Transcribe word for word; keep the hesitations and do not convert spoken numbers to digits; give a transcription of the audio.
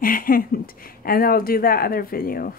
And, and I'll do that other video.